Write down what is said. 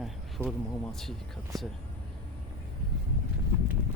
ফুল মৌমাছি খাচ্ছে।